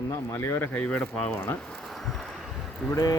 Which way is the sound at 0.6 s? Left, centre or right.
Left.